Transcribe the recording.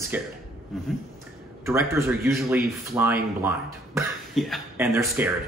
Scared. Directors are usually flying blind. Yeah. And they're scared.